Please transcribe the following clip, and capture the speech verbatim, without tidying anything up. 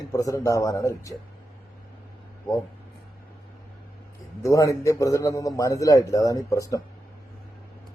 President ആവാനാണ് ലക്ഷ്യം. അപ്പോൾ എന്തുവാണ് ഇന്ത്യൻ പ്രസിഡന്റ് എന്നൊന്നും മനസ്സിലായിട്ടില്ല. അതാണ് ഈ പ്രശ്നം.